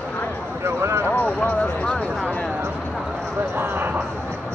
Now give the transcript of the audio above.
Oh, wow, that's nice. Yeah. But.